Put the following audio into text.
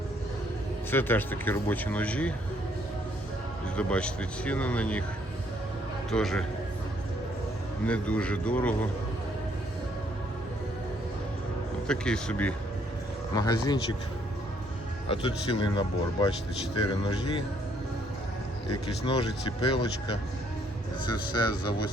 Це теж такі робочі ножі. Ось бачите ціни на них. Теж не дуже дорого. Такий собі магазинчик. А тут цілий набор, бачите, 4 ножі, якісь ножиці, пилочка. Це все за